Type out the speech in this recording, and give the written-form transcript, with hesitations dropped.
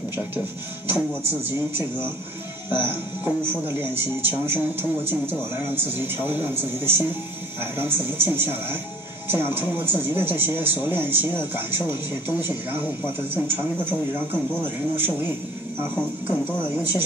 Objective. 通过自己这个功夫的练习、强身，通过静坐来让自己调整自己的心，让自己静下来。这样通过自己的这些所练习的感受的这些东西，然后把它这传播出去，让更多的人能受益，然后更多的，尤其是。